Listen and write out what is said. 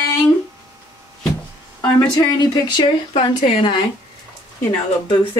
Our maternity picture, Vontae and I. You know, little booth.